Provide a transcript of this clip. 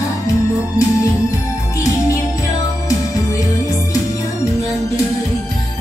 Một mình kỷ niệm đó, người ơi xin nhớ ngàn đời.